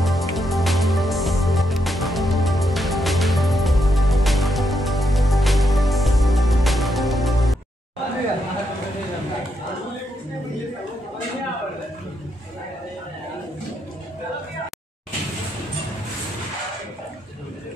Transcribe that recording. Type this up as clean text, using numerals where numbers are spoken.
(no speech)